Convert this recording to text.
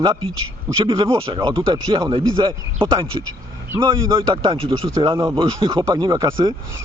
Napić u siebie we Włoszech. A on tutaj przyjechał na Ibizę potańczyć. No i tak tańczył do 6 rano, bo już chłopak nie ma kasy.